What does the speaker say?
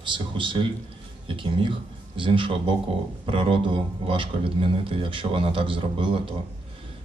Всіх усиль, які міг. З іншого боку, природу важко відмінити, якщо вона так зробила, то.